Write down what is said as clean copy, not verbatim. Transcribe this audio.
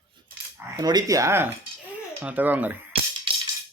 ಏನು ಹೊಡಿತೀಯಾ? ಹಾಂ, ತಗೋ ಹಂಗಾರೆ.